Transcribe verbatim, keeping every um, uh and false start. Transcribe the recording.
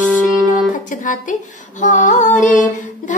থাকছে ধাতে হরে।